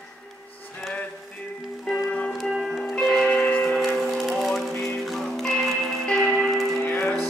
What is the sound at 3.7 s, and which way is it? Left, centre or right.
Music, centre.